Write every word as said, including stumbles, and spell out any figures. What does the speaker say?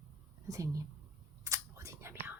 선생님 어디냐면.